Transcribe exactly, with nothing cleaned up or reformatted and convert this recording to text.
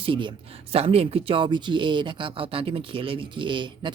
สี่เหลี่ยม สามเหลี่ยมคือจอ VGA นะครับ เอาตามที่มันเขียนเลย VGA น่า